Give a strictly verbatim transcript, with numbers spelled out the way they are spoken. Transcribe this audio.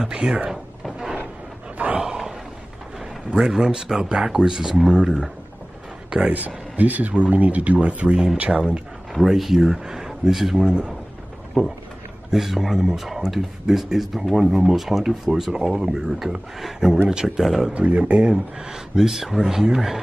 Up here. Bro. Red rum spelled backwards is murder. Guys, this is where we need to do our three A M challenge right here. This is one of the, oh, this is one of the most haunted, this is the one of the most haunted floors in all of America. And we're gonna check that out at three A M. And this right here.